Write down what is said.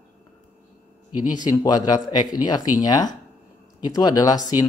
Ini sin kuadrat X, ini artinya itu adalah sin